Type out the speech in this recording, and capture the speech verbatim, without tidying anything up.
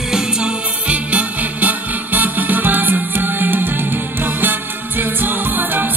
ชม